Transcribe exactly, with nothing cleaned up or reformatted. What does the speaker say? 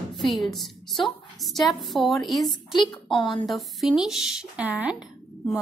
fields. So step four is click on the finish and